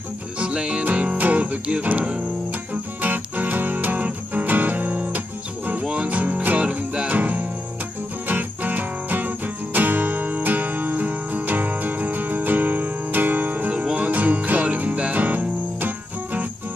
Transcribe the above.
This land ain't for the giver, it's for the ones who cut him down. For the ones who cut him down.